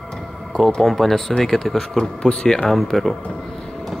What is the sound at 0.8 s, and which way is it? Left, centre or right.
Speech, centre.